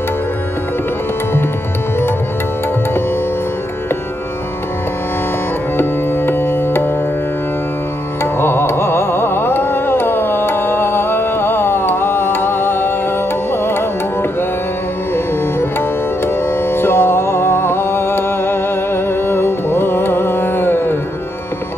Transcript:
(no speech)